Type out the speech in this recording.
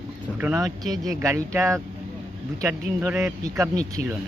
ঘটনা হচ্ছে যে গাড়িটা 2-4 দিন ধরে পিক আপ নিচ্ছিল না।